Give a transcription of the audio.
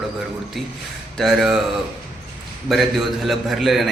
घरगुती. तर बरेच दिवस झालं भरलेलं नाही.